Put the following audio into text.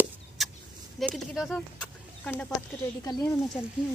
देखिए दोस्तों, कंडा पात के रेडी कर लिए, तो मैं चलती हूँ।